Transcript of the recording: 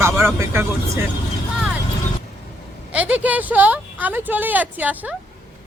বাবার অপেক্ষা করছে। এদিকে এসো, আমি চলে যাচ্ছি, আসো।